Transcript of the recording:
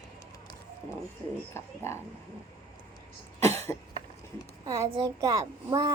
หนังสือกลับด้าน อาจจะกลับบ้าน